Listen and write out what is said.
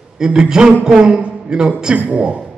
In the Jukun, Tiv War.